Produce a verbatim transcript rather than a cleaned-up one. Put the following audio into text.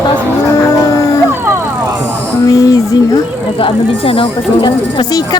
Ah, amazing, ah. Nag-ano din siya, no? Pasikat. Pasikat.